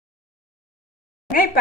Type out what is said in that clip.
இப்போ.